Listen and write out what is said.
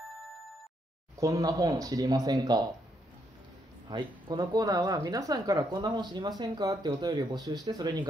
こんな本知りませんか。はい、このコーナーは皆さんからこんな本知りませんかってお便りを募集して、それに